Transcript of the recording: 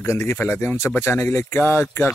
गंदगी फैलाते हैं, उनसे बचाने के लिए क्या क्या?